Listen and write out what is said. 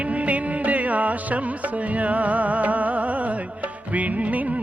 വിണ്ണിന്റെ ആശംസയായി വിണ്ണിൻ.